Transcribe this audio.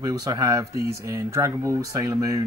We also have these in Dragon Ball, Sailor Moon,